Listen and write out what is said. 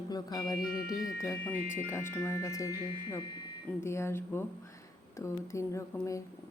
সবগুলো খাবারই রেডি। তো এখন হচ্ছে কাস্টমারের কাছে সব দিয়ে আসবো। তো তিন রকমের।